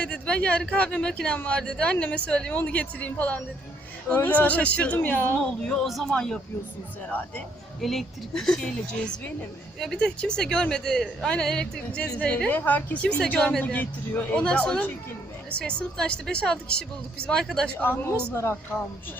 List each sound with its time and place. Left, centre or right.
0.0 s speech: centre
5.6 s speech: centre
7.1 s speech: left
7.8 s speech: centre; by 13.0 s left
13.0 s speech: centre
17.7 s speech: left